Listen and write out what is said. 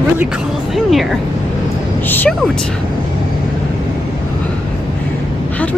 Really cool thing here. Shoot! How do